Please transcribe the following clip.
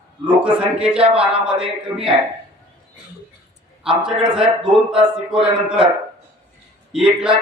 लोकसंख्येच्या मानामध्ये कमी आहे. आमच्याकडे साहेब 2 तास शिकवल्यानंतर 1 लाख.